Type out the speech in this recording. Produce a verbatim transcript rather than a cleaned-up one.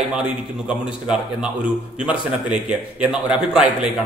മാറിയിരിക്കുന്നു കമ്മ്യൂണിസ്റ്റുകാർ എന്ന ഒരു വിമർശനത്തിലേക്ക്, എന്ന ഒരു അഭിപ്രായത്തിലേക്കാണ്.